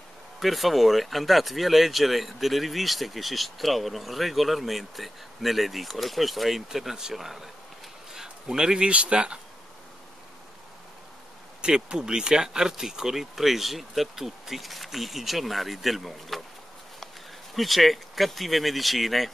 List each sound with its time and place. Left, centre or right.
0.4 s speech: centre; by 9.4 s right
11.6 s speech: centre
17.6 s speech: centre